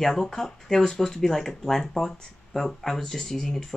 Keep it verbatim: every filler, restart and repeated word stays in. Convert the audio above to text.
Yellow cup. That was supposed to be like a plant pot, but I was just using it for